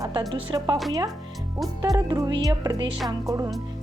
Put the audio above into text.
आता दुसरं पाहूया. उत्तर ध्रुवीय प्रदेशांकडून.